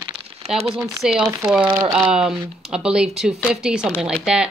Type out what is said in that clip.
That was on sale for, I believe, $2.50, something like that.